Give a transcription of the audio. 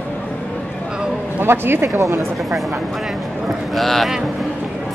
Oh. And what do you think a woman is looking for in a man? What?